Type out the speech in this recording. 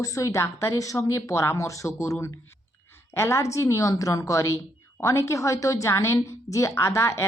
অবশ্যই ডাক্তারের সঙ্গে পরামর্শ করুন। অ্যালার্জি নিয়ন্ত্রণ করে। অনেকে হয়তো জানেন যে আদা।